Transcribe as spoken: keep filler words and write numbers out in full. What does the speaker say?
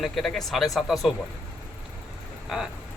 অনেকে এটাকে সাড়ে সাতাশও বলে। হ্যাঁ।